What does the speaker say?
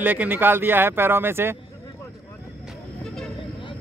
लेकिन निकाल दिया है पैरों में से।